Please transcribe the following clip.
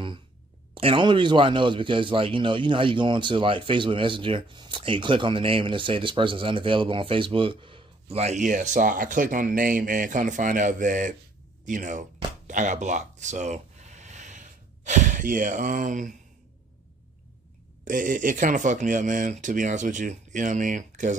And the only reason why I know is because, like, you know how you go onto like Facebook Messenger and you click on the name and it say this person's unavailable on Facebook. Like, yeah, so I clicked on the name and come to find out that, you know, I got blocked. So, yeah, it kind of fucked me up, man, to be honest with you. You know what I mean? Because